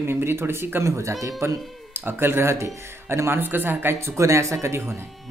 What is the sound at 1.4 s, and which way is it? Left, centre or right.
Speech, right.